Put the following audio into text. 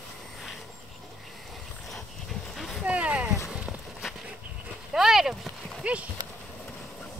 Super. Då är de. Fisch.